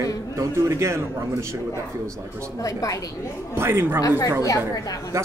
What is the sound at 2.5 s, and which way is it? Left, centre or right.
Speech, left.